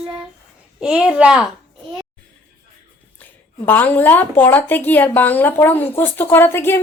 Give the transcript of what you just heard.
এ রা। বাংলা পড়াতে গিয়ে আর বাংলা পড়া মুখস্থ করাতে গিয়ে।